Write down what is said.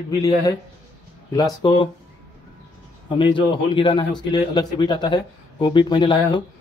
भी लिया है। ग्लास को हमें जो होल गिराना है उसके लिए अलग से बीट आता है, वो बीट मैंने लाया हूँ।